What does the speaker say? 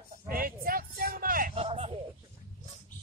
めちゃくちゃうまい。